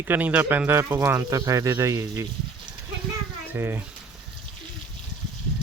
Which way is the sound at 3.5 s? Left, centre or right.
Right.